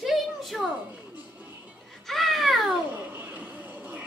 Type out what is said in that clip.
Chain Chomp! How?